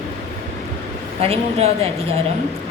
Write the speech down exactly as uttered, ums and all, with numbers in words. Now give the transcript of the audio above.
பதிமூன்றாவது அதிகாரம்.